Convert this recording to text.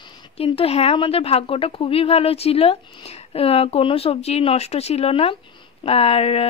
কিন্তু হ্যাঁ, আমাদের ভাগ্যটা খুবই ভালো ছিল, কোনো সবজি নষ্ট ছিল না। আর।